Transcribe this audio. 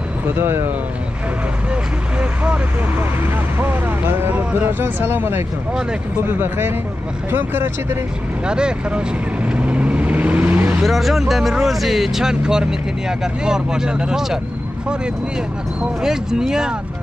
خدایا. بیکار، بیکار، نه کار. برار جان، سلام علیکم. علیکم. خوبی، بخیری؟ تو هم کراچی داری؟ آره، کراچی داری. برار جان، دمی روز چند کار می‌تونی اگر کار باشه؟ در روز چند؟ کار نیه، نه کار. هیچ نیه؟ نه، نه.